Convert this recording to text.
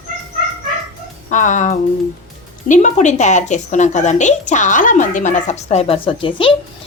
నిమ్మ పొడిని తయారు చేసుకున్నాం కదండి. చాలామంది మన సబ్స్క్రైబర్స్ వచ్చేసి